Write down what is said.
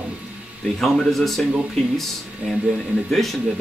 The helmet is a single piece, and then in addition to